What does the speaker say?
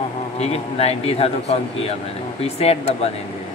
ठीक है, 90 था तो कम किया मैंने, फिर सेट दबा देंगे।